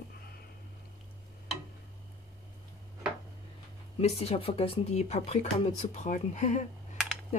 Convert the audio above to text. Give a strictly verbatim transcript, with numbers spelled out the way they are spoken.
Mist, ich habe vergessen, die Paprika mitzubraten.